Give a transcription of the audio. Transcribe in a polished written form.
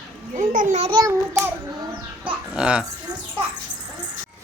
இந்த நிறைய முட்டை இருக்கு, முட்டை. ஆ. முட்டை.